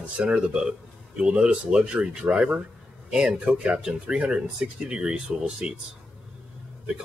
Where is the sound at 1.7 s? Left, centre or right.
Centre.